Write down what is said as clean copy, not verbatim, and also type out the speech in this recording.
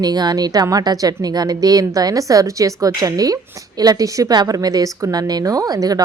కానీ టమాటా చట్నీ కానీ దేంతో అయినా సర్వ్ చేసుకోవచ్చండి. ఇలా టిష్యూ పేపర్ మీద వేసుకున్నాను నేను, ఎందుకంటే.